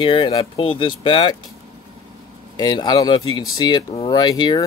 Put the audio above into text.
Here, and I pulled this back, and I don't know if you can see it right here.